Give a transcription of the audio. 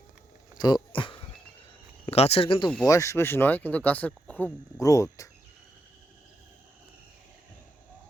তো গাছের কিন্তু বয়স বেশি নয়, কিন্তু গাছের খুব গ্রোথ।